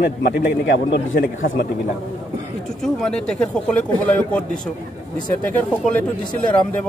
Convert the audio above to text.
মাটিবিলাক এনেকৈ আবণ্টন দিছে নেকি, খাচ মাটিবিলাক? এইটোতো মানে তেখেতসকলে ক'ব লাগিব ক'ত দিছে। তেখেতসকলেতো দিছিলে ৰামদেৱ।